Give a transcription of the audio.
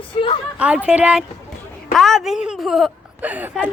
Alperen. Aa, benim bu.